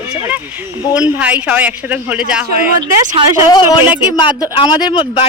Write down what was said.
মানে বোন ভাই সবাই একসাথে হলে যা হয়। মধ্যে 750 ও নাকি আমাদের।